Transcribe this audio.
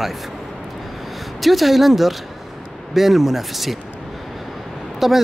تويوتا هايلاندر بين المنافسين. طبعا.